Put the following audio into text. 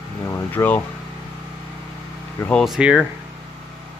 You want to drill your holes here.